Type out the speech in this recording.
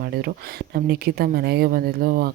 ಮಾಡಿದರು. ನಮ್ಮ ನಿಖಿತಾ ಮನೆಗೆ ಬಂದಿದ್ಲು.